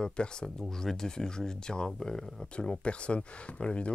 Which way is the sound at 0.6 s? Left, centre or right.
Centre.